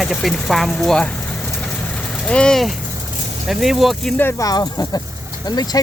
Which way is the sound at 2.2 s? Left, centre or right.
Centre.